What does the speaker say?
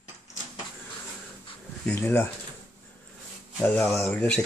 Viene la lavadora.